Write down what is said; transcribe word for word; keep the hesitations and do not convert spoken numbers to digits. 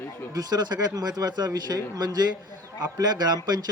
दुसरा सगळ्यात महत्त्वाचा विषय म्हणजे आपल्या ग्रामपंचायत.